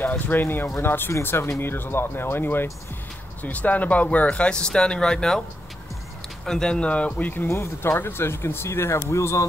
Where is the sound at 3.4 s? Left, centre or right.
Left; by 5.4 s centre.